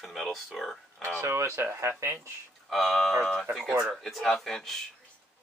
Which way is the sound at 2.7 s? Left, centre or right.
Centre.